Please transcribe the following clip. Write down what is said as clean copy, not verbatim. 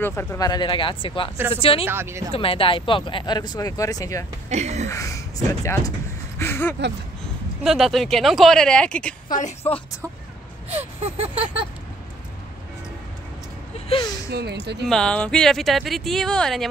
Volevo far provare alle ragazze qua. Però Sensazioni? Dai. Com'è? Dai, poco. Ora questo qua che corre, senti. Sgraziato. Vabbè. Non datemi che non correre, che fa le foto. Momento di mamma, quindi la finita l'aperitivo, ora andiamo.